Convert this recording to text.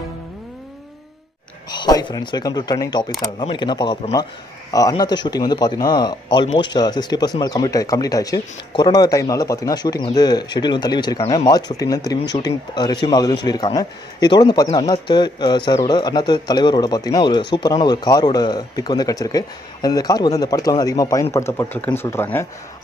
Hi friends, welcome to trending topic channel. நம்ம இன்னைக்கு என்ன பார்க்க போகிறோம்னா, அண்ணாத்த ஷூட்டிங் வந்து பார்த்தீங்கன்னா ஆல்மோஸ்ட் 60% மேலே கம்ப்ளீட் ஆயிடுச்சு. கொரோனா டைம்னால பார்த்தீங்கன்னா ஷூட்டிங் வந்து ஷெட்யூல் வந்து தள்ளி வச்சிருக்காங்க. மார்ச் 15 திரும்பியும் ஷூட்டிங் ரெஸ்யூம் ஆகுதுன்னு சொல்லியிருக்காங்க. இது தொடர்ந்து பார்த்தீங்கன்னா அண்ணாத்த சாரோட, அண்ணாத்த தலைவரோட பார்த்தீங்கன்னா ஒரு சூப்பரான ஒரு காரோட பிக் வந்து கிடச்சிருக்கு. அந்த கார் வந்து அந்த படத்தில் வந்து அதிகமாக பயன்படுத்தப்பட்டிருக்குன்னு சொல்கிறாங்க.